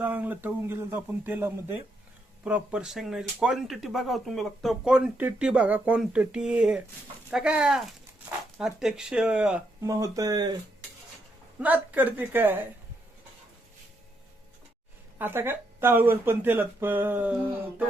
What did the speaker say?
चांगलं तळून गेलं तर आपण तेलामध्ये प्रॉपर शेंगदाण्याची क्वांटिटी बघा तुम्ही, फक्त क्वांटिटी बघा, क्वांटिटी. काय अध्यक्ष महोदय नात करते काय आता? काय तळवर पण तेलात.